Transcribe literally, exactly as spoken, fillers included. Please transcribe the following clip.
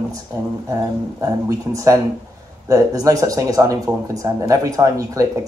And, um, and we consent. There's no such thing as uninformed consent. And every time you click